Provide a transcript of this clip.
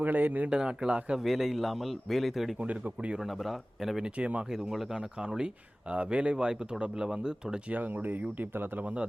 நீண்ட நாட்களாக வேலை இல்லாமல் வேலை தேடி கொண்டிருக்கக்கூடிய ஒரு நபரா? எனவே நிச்சயமாக இது உங்களுக்கான காணொளி. வேலை வாய்ப்பு தொடர்பில் வந்து தொடர்ச்சியாக எங்களுடைய யூடியூப் தளத்தில் வந்து.